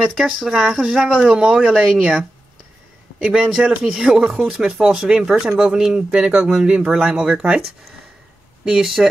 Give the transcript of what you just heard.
Met kerst gedragen. Ze zijn wel heel mooi, alleen ja. Ik ben zelf niet heel erg goed met valse wimpers. En bovendien ben ik ook mijn wimperlijm alweer kwijt. Die is